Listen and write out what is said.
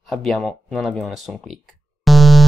Non abbiamo nessun click.